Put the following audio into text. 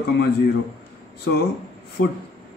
0. So foot.